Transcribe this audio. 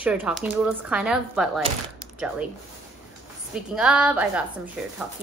Shirataki noodles kind of, but like jelly. Speaking of, I got some shirataki